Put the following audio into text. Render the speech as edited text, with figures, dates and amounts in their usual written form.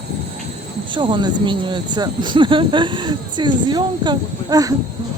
Нічого не змінюється в цих зйомках.